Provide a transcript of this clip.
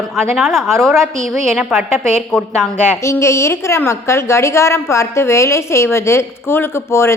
அதனால அரோரா தீவு என பட்ட பெயர் கொடுத்தாங்க. இங்க இருக்கிற மக்கள் கடிகாரம் பார்த்து வேலை செய்வது, ஸ்கூலுக்கு போறது.